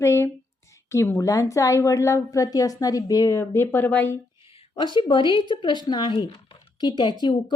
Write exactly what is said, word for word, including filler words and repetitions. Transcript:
प्रेम की मुलांचं आईवडिलांप्रती असणारी बे बेपर्वाई, अशी बरेच प्रश्न आहे की त्याची उकल.